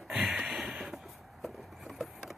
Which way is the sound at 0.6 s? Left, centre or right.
Centre.